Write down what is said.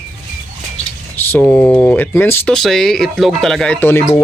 So, it means to say, itlog talaga ito ni.